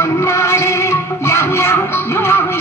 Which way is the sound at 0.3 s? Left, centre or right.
Left.